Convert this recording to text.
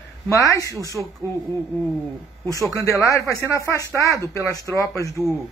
Mas o Candelário vai sendo afastado pelas tropas do